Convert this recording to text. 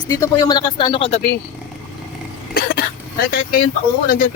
Dito po yung malakas na ano kagabi. Ay, kahit ngayon pa, oo, nandyan.